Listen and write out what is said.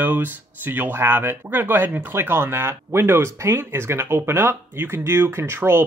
So you'll have it. We're gonna go ahead and click on that. Windows Paint is gonna open up. You can do Control